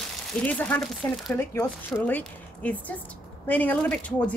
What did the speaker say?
It is 100% acrylic. Yours truly is just leaning a little bit towards